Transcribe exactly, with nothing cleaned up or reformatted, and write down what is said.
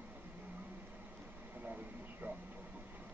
And that is indestructible.